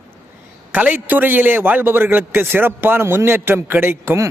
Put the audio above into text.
கலைத்துறையிலே வாழ்பவர்களுக்கு சிறப்பான முன்னேற்றம் கிடைக்கும்.